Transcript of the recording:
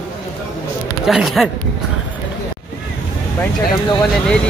चल चल। Pant shirt हम लोगों ने ले ली।